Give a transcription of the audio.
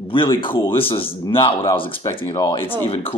Really cool. This is not what I was expecting at all. It's even cooler.